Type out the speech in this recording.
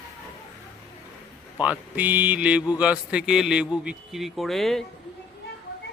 পাতি লেবু গাছ থেকে লেবু বিক্রি করে।